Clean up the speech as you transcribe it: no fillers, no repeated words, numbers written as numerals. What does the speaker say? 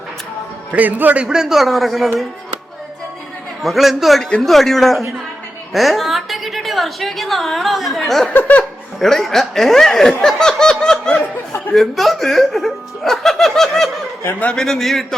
എടാ, എന്തുവാടെ ഇവിടെ എന്തുവാണ് നടക്കണത്? മക്കളെ, എന്തുവാടി ഇവിടെ? ഏ? പാട്ടൊക്കെ ഇട്ടിട്ട് വർഷമൊക്കെ നാണമൊക്കെ. എടാ, ഏ? എന്തോന്ന്? എന്നാ പിന്നെ നീ വിട്ടോ.